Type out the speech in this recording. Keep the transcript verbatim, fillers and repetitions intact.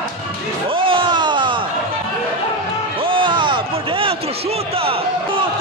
Boa! Boa! Por dentro, chuta! Chuta!